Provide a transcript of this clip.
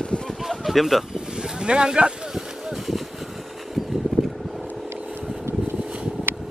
Diam tuh. Ini angkat.